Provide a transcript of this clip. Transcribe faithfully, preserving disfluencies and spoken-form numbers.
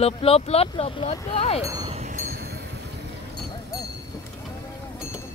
หลบหลบรถหลบรถด้วย